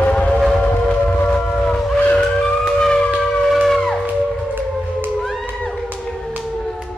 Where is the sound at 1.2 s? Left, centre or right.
Left.